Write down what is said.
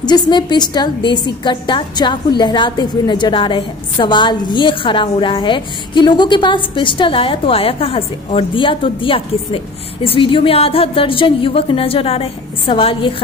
जिसमें पिस्टल, देसी कट्टा, चाकू लहराते हुए नजर आ रहे हैं। सवाल ये खड़ा हो रहा है कि लोगों के पास पिस्टल आया तो आया कहां से और दिया तो दिया किसने। इस वीडियो में आधा दर्जन युवक नजर आ रहे हैं। सवाल ये।